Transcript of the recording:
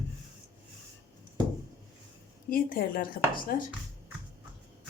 Yeterli arkadaşlar.